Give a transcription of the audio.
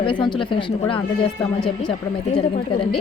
50 సంవత్సరాల పెన్షన్ కూడా అందజేస్తామని చెప్పి చెప్పడం అయితే జరిగింది కదండి.